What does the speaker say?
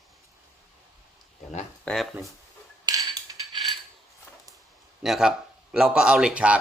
เดี๋ยวนะแป๊บหนึ่ง เนี่ยครับเราก็เอาเหล็กฉาก